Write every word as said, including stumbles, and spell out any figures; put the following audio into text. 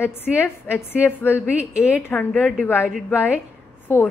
H C F. H C F will be eight hundred divided by four.